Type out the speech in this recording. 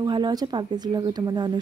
ভালো আছো। পাপিয়াস ব্লগে তোমাদের অনেক।